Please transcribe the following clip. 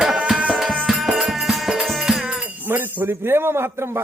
మరి తొలి ప్రేమ మాత్రం.